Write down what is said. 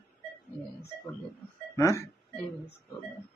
ఏం వేసుకోలేదు. ఆ? ఏం వేసుకోలేదు.